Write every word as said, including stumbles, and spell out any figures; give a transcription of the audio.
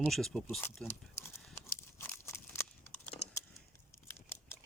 Nóż jest po prostu tępy.